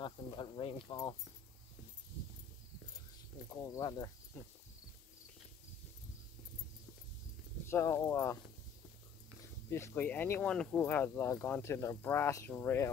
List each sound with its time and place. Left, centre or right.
0.0 s speech: centre
3.6 s speech: centre
7.7 s speech: centre
9.7 s speech: centre